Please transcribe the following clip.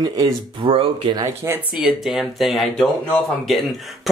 Is broken. I can't see a damn thing. I don't know if I'm getting